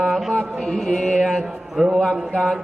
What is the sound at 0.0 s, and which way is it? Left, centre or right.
Mantra, centre.